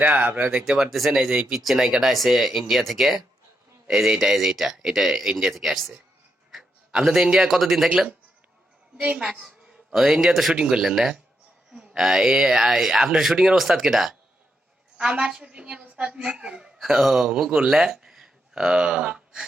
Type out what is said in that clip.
আপনারা দেখতে পারতেছেন এই যে এই পিচ্চি নায়িকাটা আছে ইন্ডিয়া থেকে। এই যে এটা, এই যে এটা, এটা ইন্ডিয়া থেকে আসছে। আপনি তো ইন্ডিয়া কতদিন থাকলেন? 2 মাস। ও, ইন্ডিয়া তো শুটিং করলেন না? আপনার শুটিং এর ওস্তাদ কেটা? আমার শুটিং এর ওস্তাদ মুকুল। ও, মুকুল না? ও।